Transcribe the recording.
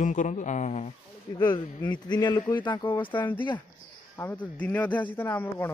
Zoom କରନ୍ତୁ। ହଁ। ଏ ତ ନିତିଦିନିଆ ଲୋକ ବି ତାଙ୍କ ଅବସ୍ଥା ଏମିତିକା, ଆମେ ତ ଦିନେ ଅଧେ ଆସିକି ତାହେଲେ ଆମର କ'ଣ।